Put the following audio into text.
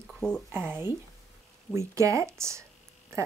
Equal A, we get that